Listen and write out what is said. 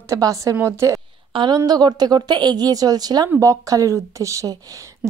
বাসের মধ্যে আনন্দ করতে করতে এগিয়ে চলছিলাম বকখালির উদ্দেশ্যে।